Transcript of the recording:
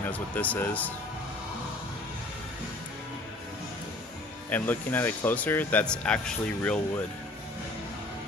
Knows what this is. And looking at it closer, that's actually real wood.